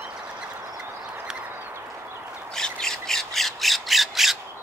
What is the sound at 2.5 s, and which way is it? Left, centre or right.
Squawk, centre.